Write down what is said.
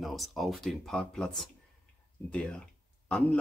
Hinaus auf den Parkplatz der Anlage.